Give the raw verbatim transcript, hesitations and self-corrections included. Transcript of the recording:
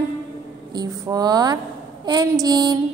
E for engine.